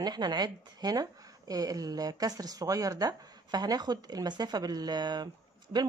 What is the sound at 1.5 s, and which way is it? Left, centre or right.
Speech, right.